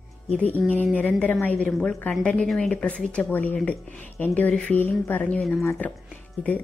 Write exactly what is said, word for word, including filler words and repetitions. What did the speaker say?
ഇത് ഇങ്ങനെ നിരന്തരമായി വരുമ്പോൾ കണ്ടന്റിനു വേണ്ടി പ്രസവിച്ച പോലെയുണ്ട്. എന്റെ ഒരു ഫീലിംഗ് പറഞ്ഞു എന്ന് മാത്രം. ഇത്.